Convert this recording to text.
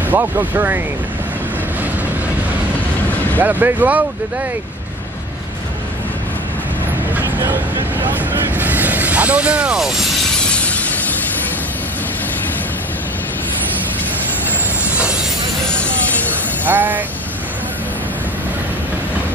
Local train. Got a big load today. I don't know. All right.